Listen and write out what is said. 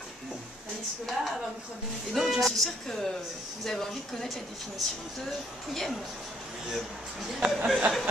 Tandis que là, un microbe. Et donc, je suis sûre que vous avez envie de connaître la définition de pouillème. Pouillème.